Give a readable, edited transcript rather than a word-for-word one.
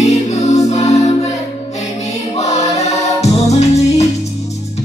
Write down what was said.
Lose my breath, make me water. Normally.